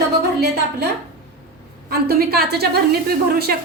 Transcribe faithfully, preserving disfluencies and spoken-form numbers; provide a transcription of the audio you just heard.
डबं भरलेत आपलं आणि तुम्ही काचेच्या भरणीत बी भरू शकता.